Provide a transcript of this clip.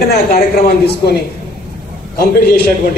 ఆ కార్యక్రమాన్ని తీసుకొని కంప్లీట్ చేసినటువంటి.